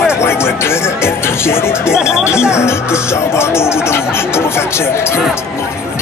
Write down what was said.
White wear better if you shed it than I.